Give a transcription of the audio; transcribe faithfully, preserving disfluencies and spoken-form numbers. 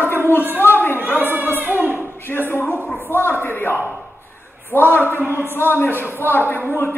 Foarte mulți oameni, vreau să vă spun, și este un lucru foarte real, foarte mulți oameni și foarte multe